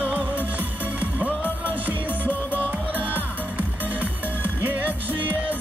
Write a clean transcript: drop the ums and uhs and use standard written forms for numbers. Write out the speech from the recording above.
Wolność i swoboda, niech żyje.